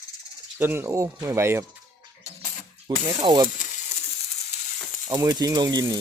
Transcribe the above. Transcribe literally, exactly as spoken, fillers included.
จนโอ้ไม่ไหวครับ ขุดไม่เข้าครับ เอามือทิ้งลงดินนี่